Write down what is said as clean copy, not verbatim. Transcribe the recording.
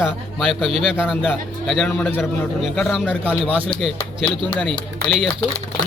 మా యొక్క వివేకానంద గజానన మండలి తరపున వెంకటరామనగర్ కాలనీ వాసులకే చెల్లుతుందని తెలియజేస్తూ.